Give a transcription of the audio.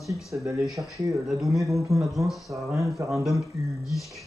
C'est d'aller chercher la donnée dont on a besoin, ça sert à rien de faire un dump du disque.